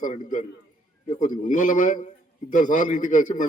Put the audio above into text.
ఇద్దరు. ఇక కొద్దిగా ఉన్నోళ్ళమే ఇద్దరు సార్లు ఇంటికి వచ్చి.